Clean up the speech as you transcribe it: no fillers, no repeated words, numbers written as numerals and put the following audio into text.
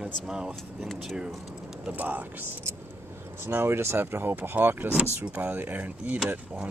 Its mouth into the box. So now we just have to hope a hawk doesn't swoop out of the air and eat it while.